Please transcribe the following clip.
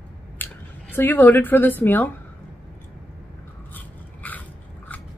So you voted for this meal?